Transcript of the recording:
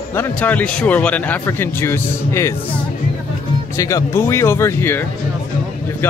Not entirely sure what an African juice is. So you got Bouye over here. You've got